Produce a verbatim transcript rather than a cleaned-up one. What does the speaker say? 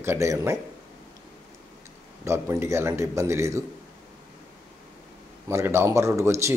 Record అయి ఉన్నాయి. డాక్యుమెంట్కి ఎలాంటి ఇబ్బంది లేదు. మనకు డాంబర్ రోడ్డుకి వచ్చి.